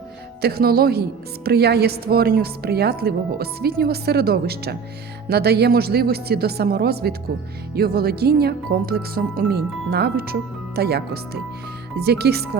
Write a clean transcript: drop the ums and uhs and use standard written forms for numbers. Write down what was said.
Технологій сприяє створенню сприятливого освітнього середовища, надає можливості до саморозвитку й оволодіння комплексом умінь, навичок та якостей, з яких складається.